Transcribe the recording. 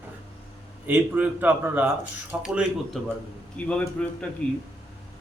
এই প্রয়োগটা আপনারা সকলেই করতে পারবেন। কিভাবে প্রয়োগটা কি?